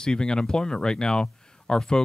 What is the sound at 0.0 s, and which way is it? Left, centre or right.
Speech, centre.